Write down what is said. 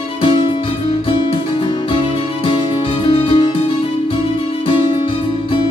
(no speech)